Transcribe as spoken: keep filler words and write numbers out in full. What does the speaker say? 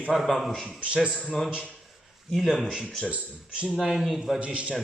Farba musi przeschnąć. Ile musi przeschnąć? Przynajmniej dwadzieścia.